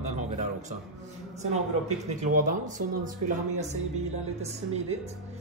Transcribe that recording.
Den har vi där också. Sen har vi då picknicklådan som man skulle ha med sig i bilen lite smidigt.